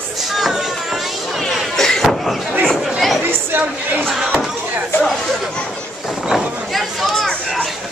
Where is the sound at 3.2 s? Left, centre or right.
Right.